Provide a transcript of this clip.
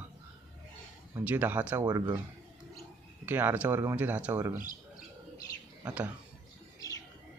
म्हणजे 10चा वर्ग. ओके, आरचा वर्ग म्हणजे 10चा वर्ग. आता.